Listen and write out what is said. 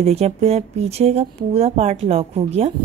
देखिए अपने पीछे का पूरा पार्ट लॉक हो गया।